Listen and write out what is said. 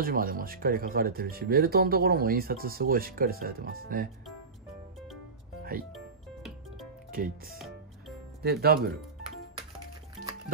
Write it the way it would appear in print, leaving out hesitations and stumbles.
字までもしっかり書かれてるし、ベルトのところも印刷すごいしっかりされてますね。はい。ゲイツ。で、ダブル。